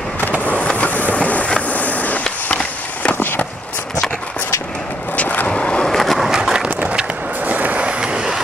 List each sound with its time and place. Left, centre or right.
0.4 s train: left
2.4 s a sound: left
5.1 s vehicle: left
5.5 s skateboard: centre
5.9 s skateboard: centre
6.8 s skateboard: right